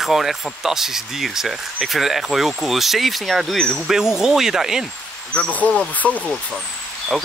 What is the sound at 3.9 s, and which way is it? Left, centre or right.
Speech, centre.